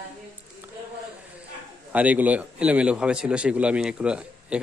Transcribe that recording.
আর এগুলো এলোমেলোভাবে ছিল, সেগুলো আমি এগুলো।